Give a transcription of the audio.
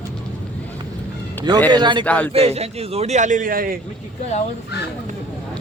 योगेश आणि नुसतं हलतंय. कल्पेश यांची जोडी आलेली आहे.